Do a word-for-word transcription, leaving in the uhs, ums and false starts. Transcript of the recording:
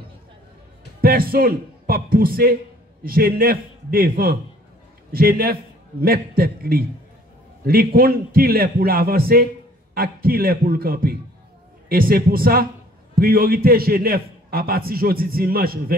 Pèsonn pa pouse G neuf devant. G neuf mèt tèt li. Li konn ki lè pou l'avancer ak ki lè pou le camper. Et c'est pour ça, priorité G neuf à partir jeudi dimanche.